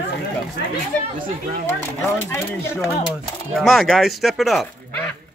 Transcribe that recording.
This is brown. Brown's finished almost. Come on, guys, step it up.